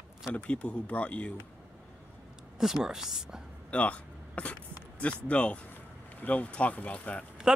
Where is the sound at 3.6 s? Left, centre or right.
Left.